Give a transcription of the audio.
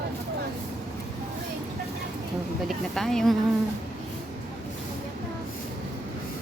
So, balik na tayo.